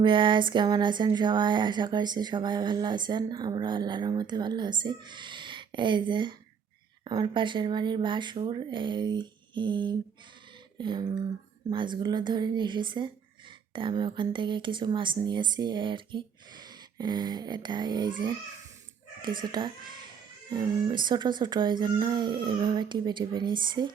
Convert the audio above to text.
ব্যাস, কেমন আছেন সবাই? আশা করছি সবাই ভালো আছেন। আমরা আল্লাহর রহমতে ভালো আছি। এই যে আমার পাশের বাড়ির ভাসুর এই মাছগুলো ধরে নিয়ে এসেছে, তা আমি ওখান থেকে কিছু মাছ নিয়েছি এই আর কি। এটা এই যে কিছুটা ছোট ছোট, এই জন্য এভাবে টিপে টিপে নিচ্ছি।